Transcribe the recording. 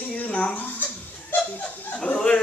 You, Nana.